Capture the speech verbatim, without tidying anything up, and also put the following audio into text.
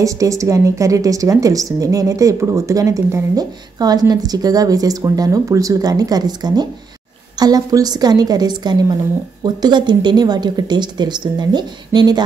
Rice taste కానీ curry taste కానీ తెలుస్తుంది. నేనైతే ఎప్పుడు ఒత్తుగానే తింటానండి. కావాల్సినంత చిక్కగా వేసేసుకుంటాను పులుసులు కానీ కర్రీస్ కానీ. అలా పులుసు కానీ కర్రీస్ కానీ మనము ఒత్తుగా తింటేనే వాటి యొక్క టేస్ట్ తెలుస్తుందండి. నేనైతే.